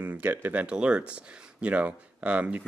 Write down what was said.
Get event alerts. You can.